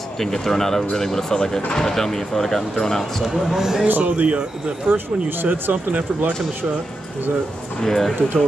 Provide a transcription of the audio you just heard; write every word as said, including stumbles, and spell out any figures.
Didn't get thrown out. I really would have felt like a, a dummy if I would have gotten thrown out. So, So the uh, the first one, you said something after blocking the shot. Is that yeah. what they told?